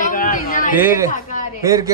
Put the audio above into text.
फिर।